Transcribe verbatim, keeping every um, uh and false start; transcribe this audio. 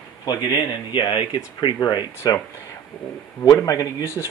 Plug it in and yeah, it gets pretty bright. So what am I gonna use this